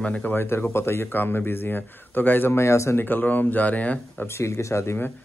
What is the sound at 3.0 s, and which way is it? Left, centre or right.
Speech, left.